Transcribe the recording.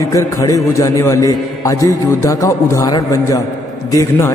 कर खड़े हो जाने वाले अजय योद्धा का उदाहरण बन जा। देखना।